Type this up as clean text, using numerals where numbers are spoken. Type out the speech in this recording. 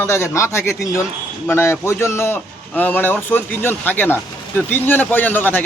না থাকে তিনজন, মানে প্রয়োজন, মানে অনেক সময় তিনজন থাকে না, তো তিনজনের প্রয়োজন দরকার থাকে।